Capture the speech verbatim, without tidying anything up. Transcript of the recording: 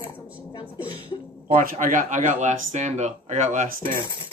Watch, I got I got last stand though. I got last stand.